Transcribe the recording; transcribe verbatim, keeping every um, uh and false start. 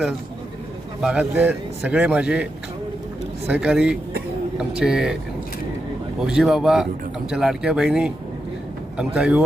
भागातले सगळे माझे सहकारी, आमचे फौजी बाबा, आमच्या लाडक्या बहिणी, आमचा युवा.